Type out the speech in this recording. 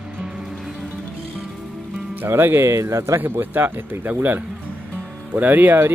La verdad que la traje porque está espectacular. Por ahí habría